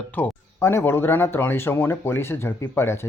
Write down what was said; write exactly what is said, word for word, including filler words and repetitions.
જથ્થો અને વડોદરાના ત્રણ ઇસમોને પોલીસે ઝડપી પાડ્યા છે.